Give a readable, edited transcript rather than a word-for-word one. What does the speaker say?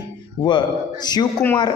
व शिवकुमार.